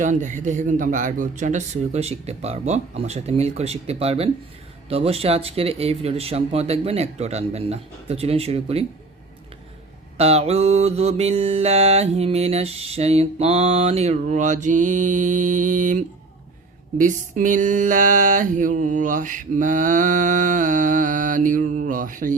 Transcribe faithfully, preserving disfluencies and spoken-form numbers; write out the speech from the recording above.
দেখে দেখে কিন্তু আমরা আরবি উচ্চারণটা শুরু করে শিখতে পারবো, আমার সাথে মিল করে শিখতে পারবেন। তো অবশ্যই আজকের এই ভিডিওটি সম্পূর্ণ দেখবেন, একটু টানবেন না। তো চলুন শুরু করি। أعوذ بالله من الشيطان الرجيم. بسم الله الرحمن الرحيم.